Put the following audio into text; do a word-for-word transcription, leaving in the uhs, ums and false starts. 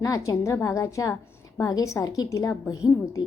ना चंद्रभागाच्या भागेसारखी तिला बहीण होती.